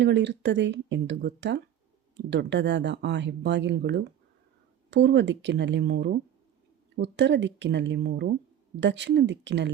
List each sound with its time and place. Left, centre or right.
0.0 s speech: right